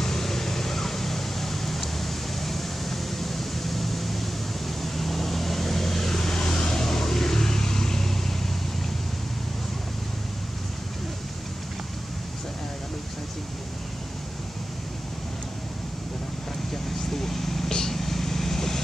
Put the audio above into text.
ខ្សែអាវដូចខ្សែស៊ីងវិញ បើប្រាំងចឹងស្ទួ។